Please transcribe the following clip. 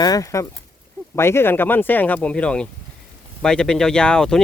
ครับ ใบคือกันกับมันแซงครับผมพี่น้องนี่ ใบจะเป็นยาวๆตัวนี้